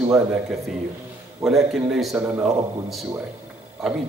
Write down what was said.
سوانا كثير، ولكن ليس لنا رب سواك. عبيد.